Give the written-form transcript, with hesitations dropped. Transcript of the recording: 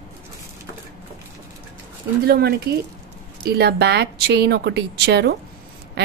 ఇందులో మనకి ఇలా బ్యాక్ చైన్ ఒకటి ఇచ్చారు.